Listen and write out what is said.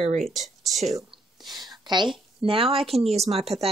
Root 2. Okay, now I can use my